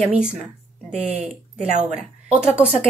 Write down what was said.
Misma de la obra. Otra cosa que